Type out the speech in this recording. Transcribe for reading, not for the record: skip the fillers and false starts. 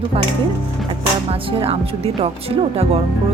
কালকের একটা মাছের আমচুর দিয়ে টক ছিল, ওটা গরম করে।